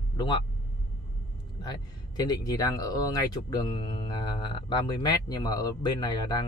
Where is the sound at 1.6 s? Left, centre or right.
Centre.